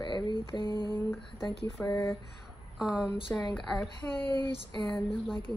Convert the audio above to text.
Everything. Thank you for sharing our page and liking.